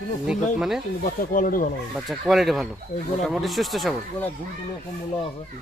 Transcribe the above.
নিখুঁত মানে? কিন্তু বাচ্চা কোয়ালিটি ভালো হবে। বাচ্চা কোয়ালিটি ভালো, মোটামুটি সুস্থ সবল। গলা ঝুল টুল কম্বল আছে।